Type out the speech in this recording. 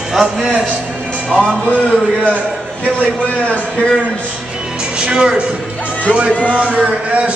Up next, on blue, we got Kelly Webb, Karen Short, Joy Ponder, Ash.